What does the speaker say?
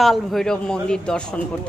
কাল ভৈরব মন্দির দর্শন করতে।